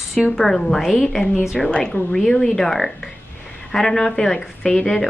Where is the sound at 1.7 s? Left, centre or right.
Left.